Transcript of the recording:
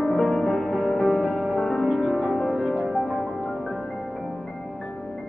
ミニカーのおもちゃみたいなのとかね。そう。